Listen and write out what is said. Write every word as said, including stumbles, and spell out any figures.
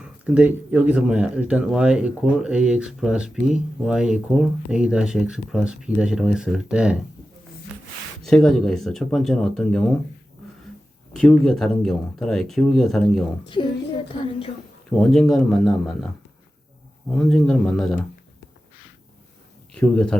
근데 여기서 뭐야? 일단 y equal ax plus b, y equal a dash x plus b dash라고 했을 때 세 가지가 있어. 첫 번째는 어떤 경우? 기울기가 다른 경우. 따라해. 기울기가 다른 경우. 기울기가 다른 경우. 그럼 언젠가는 만나, 안 만나? 언젠가는 만나잖아. 기울기가 다른.